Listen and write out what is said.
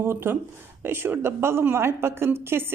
Nohutum ve şurada balım var. Bakın kesin.